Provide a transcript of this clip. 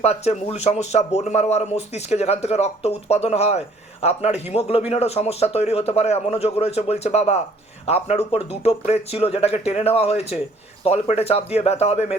পাচ্ছে মূল সমস্যা বোন মারোয়ার মস্তিষ্কে, যেখান থেকে রক্ত উৎপাদন হয়। আপনার হিমোগ্লোবিনেরও সমস্যা তৈরি হতে পারে এমনও যোগ রয়েছে বলছে বাবা। আপনার উপর দুটো প্রেত ছিল যেটাকে টেনে নেওয়া হয়েছে। তলপেটে চাপ দিয়ে ব্যথা হবে।